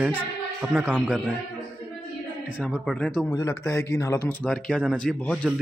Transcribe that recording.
अपना काम कर रहे हैं, टीचर यहाँ पर पढ़ रहे हैं। तो मुझे लगता है कि इन हालातों में सुधार किया जाना चाहिए बहुत जल्दी।